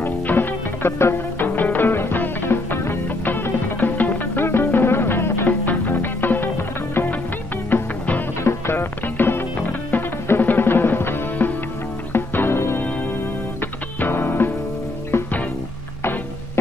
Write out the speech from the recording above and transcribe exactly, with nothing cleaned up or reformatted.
(no speech)